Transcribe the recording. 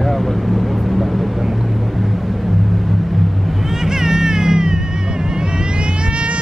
والمتوفر.